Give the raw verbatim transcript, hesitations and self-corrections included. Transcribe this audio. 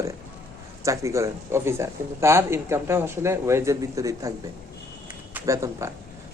চাকরি করে, অফিসার, কিন্তু তার ইনকামটাও আসলে ওয়েজের ভিতরেই থাকবে, বেতন পায়।